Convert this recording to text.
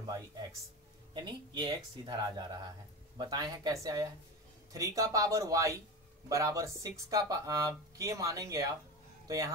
By x, यानी ये x इधर आ जा रहा है। बताए हैं कैसे आया है। 3 का पावर y बराबर 6 का k मानेंगे आप, तो यहाँ।